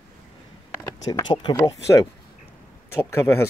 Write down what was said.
Take the top cover off. So, top cover has